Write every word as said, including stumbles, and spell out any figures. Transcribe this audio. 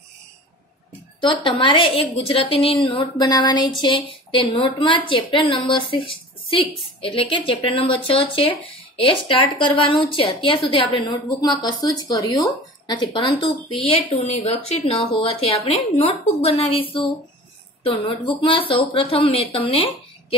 તો તમારે એક ગુજરાતીની નોટ બનાવવાની છે. તે નોટમાં chapter number six six એટલે કે ચેપ્ટર નંબર છ છે એ સ્ટાર્ટ કરવાનું છે. અત્યાર સુધી આપણે નોટબુકમાં કશું જ કર્યું નથી, પરંતુ પીએ ટુની વર્કશીટ ન હોવાથી આપણે નોટબુક બનાવીશું. તો નોટબુકમાં સૌ પ્રથમ મેં તમને કે